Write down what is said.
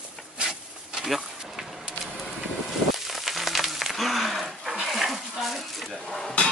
Yok.